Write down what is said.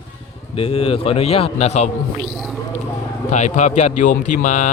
เด้อขออนุญาตนะครับ ถ่ายภาพญาติโยมที่มา